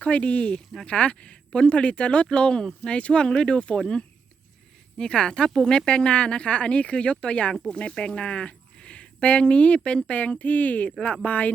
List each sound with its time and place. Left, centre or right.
0.0 s speech: left